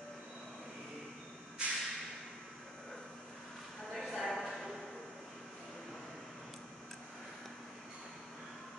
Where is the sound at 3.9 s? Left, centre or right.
Centre.